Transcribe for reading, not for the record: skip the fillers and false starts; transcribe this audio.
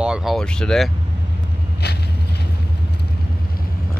Log haulers today.